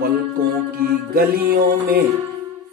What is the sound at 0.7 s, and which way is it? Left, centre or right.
A man's voice, right.